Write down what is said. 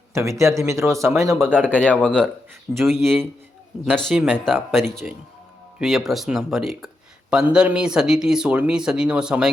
તો વિદ્યાર્થી મિત્રો, સમયનો બગાડ કર્યા વગર જોઈએ નરસિંહ મહેતા પરિચય. જોઈએ પ્રશ્ન નંબર 1. 15મી સદીથી 16મી સદીનો સમય.